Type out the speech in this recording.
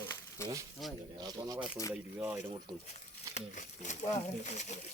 കുഴപ്പമില്ല, 20,000 കൊടുത്തു.